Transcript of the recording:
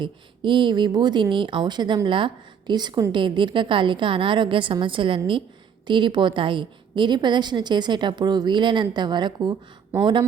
ఈ విభూదిని ఔషధంలా తీసుకుంటే దీర్ఘకాలిక అనారోగ్య సమస్యలన్నీ తీరిపోతాయి. గిరి ప్రదక్షిణ చేసేటప్పుడు వీలైనంత వరకు మౌనం.